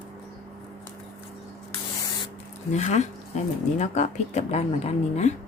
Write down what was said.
นะคะได้แบบนี้แล้วก็พลิกกลับด้านมาด้านนี้นะ